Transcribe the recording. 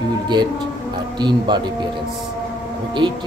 You will get tin bud appearance. এবং এই